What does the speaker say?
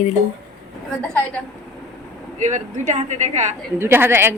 দিলাম। এবার দেখা এটা। এবার দুইটা হাতে দেখা। দুটা হাতে এক।